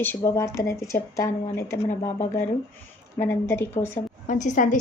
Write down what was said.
శుభవార్తనైతే చెప్తాను అని అయితే మన బాబాగారు మనందరి కోసం మంచి సందేశం.